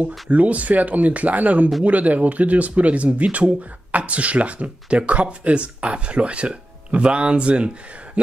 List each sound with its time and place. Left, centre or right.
0.0 s speech: right